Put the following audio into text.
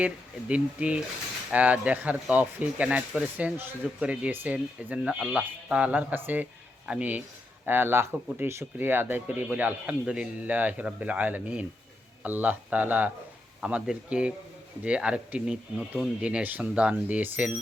দিনটি দেখার তৌফিক এনায়েত করেছেন, সুযোগ করে দিয়েছেন। এজন্য আল্লাহ তাআলার কাছে আমি লাখো কোটি শুকরিয়া আদায় করি, বলি আলহামদুলিল্লাহ রাব্বিল আলামিন। আল্লাহ তাআলা আমাদেরকে যে আরেকটি নতুন দিনের সন্ধান দিয়েছেন।